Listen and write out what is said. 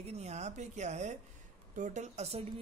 लेकिन यहाँ पे क्या है, टोटल असेट भी।